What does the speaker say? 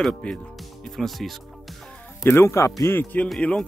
Pedro e Francisco. Ele é um capim que ele é um